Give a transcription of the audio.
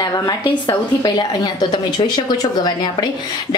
બનાવવા માટે સૌથી પહેલાં અહીંયા તો તમે જોઈ શકો છો, ગવારને આપણે